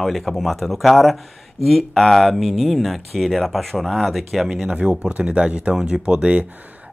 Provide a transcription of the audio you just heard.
Ele acabou matando o cara. E a menina que ele era apaixonado e que a menina viu a oportunidade então de poder